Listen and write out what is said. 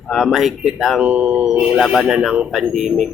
Mahigpit ang labanan ng pandemic.